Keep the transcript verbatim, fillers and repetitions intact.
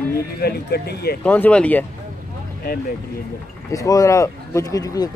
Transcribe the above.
नीली वाली कटी है। कौन सी वाली है? बैटरी है। इसको जरा कुछ कुछ।